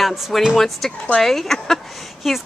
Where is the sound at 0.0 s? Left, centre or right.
Centre.